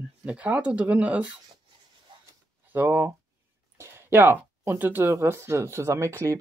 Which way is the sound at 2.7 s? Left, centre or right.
Right.